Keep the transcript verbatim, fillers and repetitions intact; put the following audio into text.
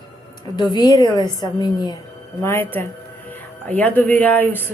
Довірилися мені, знаєте. А я довіряю.